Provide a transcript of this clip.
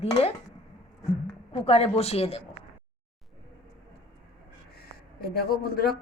দিয়ে কুকারে বসিয়ে দেব। এই দেখো বন্ধুরা।